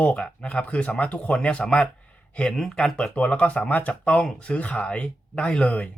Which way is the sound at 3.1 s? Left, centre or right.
Left.